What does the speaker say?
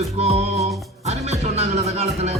இருக்கும். அருமை சொன்னாங்களே அந்த காலத்துல.